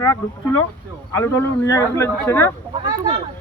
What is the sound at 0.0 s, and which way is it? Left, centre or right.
Speech, centre.